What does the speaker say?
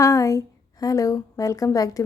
Hi, hello, welcome back to.